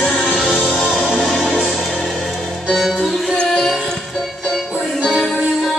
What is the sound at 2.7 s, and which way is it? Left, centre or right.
Music, centre.